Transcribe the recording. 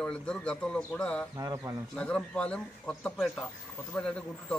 వాళ్ళిద్దరు గతంలో కూడా నగరంపాలెం, కొత్తపేట అంటే గుంటూరు.